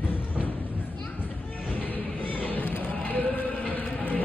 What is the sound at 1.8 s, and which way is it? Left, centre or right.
Music, left.